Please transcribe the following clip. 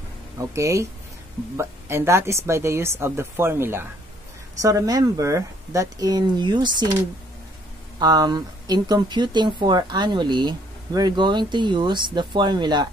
Okay? And that is by the use of the formula. So remember that in computing for annually, we're going to use the formula.